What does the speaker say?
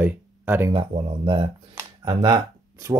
adding that one on there, and that throttle.